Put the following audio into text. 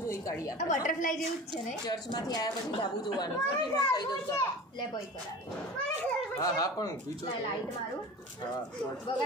ધોઈ કાઢી આપણે. આ બટરફ્લાય જેવું જ છે ને? ચર્ચમાંથી આવ્યા પછી ધાબુ ધોવાનું છે, હું કહી દઉં તને. લે ભાઈ, કરાવે. હા, પણ ઊભી છો. લાઈટ મારું. હા. વગર.